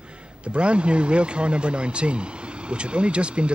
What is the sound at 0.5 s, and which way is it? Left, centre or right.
Vehicle, right.